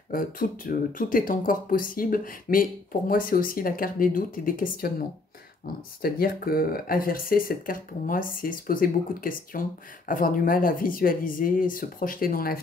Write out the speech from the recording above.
Tout est encore possible, mais pour moi, c'est aussi la carte des doutes et des questionnements. Hein, c'est-à-dire que inverser cette carte, pour moi, c'est se poser beaucoup de questions, avoir du mal à visualiser, se projeter dans l'avenir.